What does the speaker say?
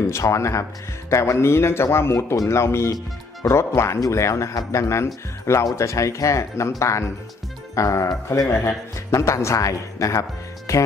1 ช้อนนะครับแต่วันนี้เนื่องจากว่าหมูตุ๋นเรามีรสหวานอยู่แล้วนะครับดังนั้นเราจะใช้แค่น้ำตาล เขาเรียกอะไรฮะน้ำตาลทรายนะครับแค่